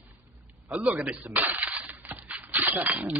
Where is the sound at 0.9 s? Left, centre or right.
Right.